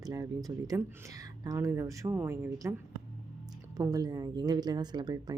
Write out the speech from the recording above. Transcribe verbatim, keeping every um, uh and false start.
அப்படின்னு சொல்லிட்டு நானும் இந்த வருஷம் எங்கள் வீட்டில் பொங்கல் எங்கள் வீட்டில் தான் செலிப்ரேட் பண்ணி.